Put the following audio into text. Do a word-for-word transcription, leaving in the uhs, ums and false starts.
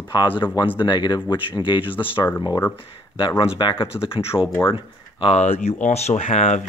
Positive, one's the negative, which engages the starter motor. That runs back up to the control board. Uh, you also have